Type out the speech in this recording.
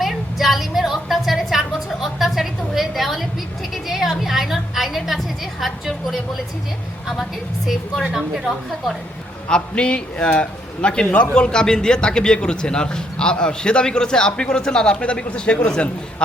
জালিমের অত্যাচারে 4 বছর অত্যাচারিত হয়ে দেওয়ালে পিঠ থেকে যেয়ে আমি আইনের কাছে যে হাত জোর করে বলেছি যে আমাকে সেভ করেন, আমাকে রক্ষা করেন। আপনি নাকি নকল কাবিন দিয়ে তাকে বিয়ে করেছেন, আর সে দাবি করেছে আপনি করেছেন, আর আপনি দাবি করেছেন সে করেছেন।